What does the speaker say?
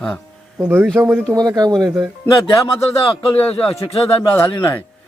मग भविष्यामध्ये तुम्हाला काय म्हणायचं आहे? नाही, त्या मात्र त्या अक्कल शिक्षा झाली नाही.